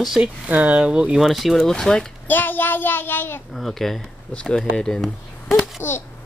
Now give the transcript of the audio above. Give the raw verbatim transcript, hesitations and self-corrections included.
We'll see. Uh, well, you wanna see what it looks like? Yeah, yeah, yeah, yeah, yeah. Okay, let's go ahead and... Yeah.